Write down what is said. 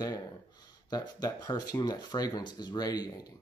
There. That perfume, that fragrance is radiating.